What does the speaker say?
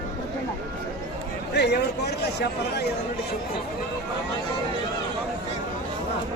ఎవరు కోరితే చెప్పరా, ఏదన్నా చెప్పు.